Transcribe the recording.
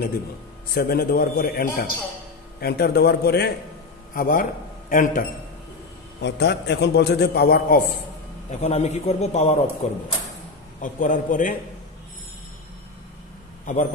দেব। 7-এ দেওয়ার পরে enter, enter দেওয়ার পরে আবার এন্টার, অর্থাৎ এখন বলছে যে পাওয়ার অফ। এখন আমি কি করব? পাওয়ার অফ করব। অফ করার পরে আবার।